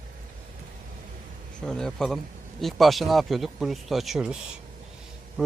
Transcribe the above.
Şöyle yapalım. İlk başta ne yapıyorduk? Bluetooth'u açıyoruz.